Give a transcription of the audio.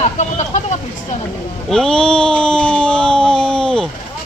아까보다 파도가 더 치잖아. 오!